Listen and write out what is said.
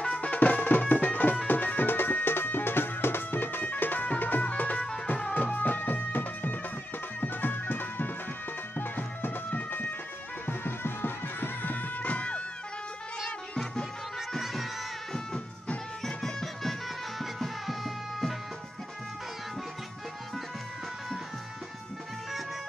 (no speech)